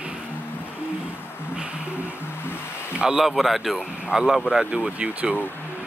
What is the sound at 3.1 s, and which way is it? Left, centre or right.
Speech, centre.